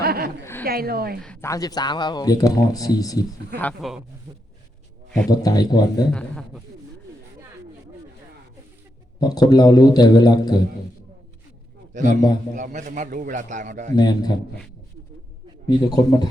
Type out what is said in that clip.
ใจลอย 33ครับผม เดี๋ยวก็ฮอด40 ครับผม เอาบ่ตายก่อนเด้อ เพราะคนเรารู้แต่เวลาเกิด แต่ แม่นบ่ เราไม่สามารถรู้เวลาตายเราได้ แม่นครับ มีแต่คนมา